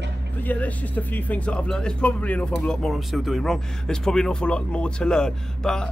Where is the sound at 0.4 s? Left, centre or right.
Centre.